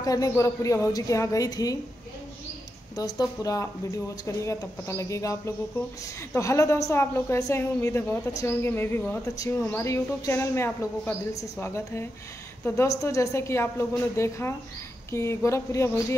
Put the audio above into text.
करने गोरखपुरिया भौजी के यहाँ गई थी। दोस्तों पूरा वीडियो वॉच करिएगा तब पता लगेगा आप लोगों को। तो हेलो दोस्तों, आप लोग कैसे हैं? उम्मीद है बहुत अच्छे होंगे। मैं भी बहुत अच्छी हूँ। हमारे यूट्यूब चैनल में आप लोगों का दिल से स्वागत है। तो दोस्तों जैसे कि आप लोगों ने देखा कि गोरखपुरिया भौजी।